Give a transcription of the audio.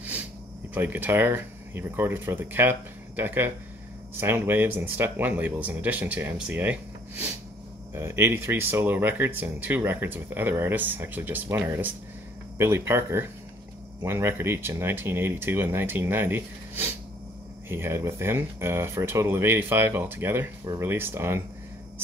He played guitar. He recorded for the Cap, Decca, Soundwaves, and Step One labels in addition to MCA. 83 solo records and 2 records with other artists, actually just one artist, Billy Parker, one record each in 1982 and 1990. He had with him, for a total of 85 altogether, were released on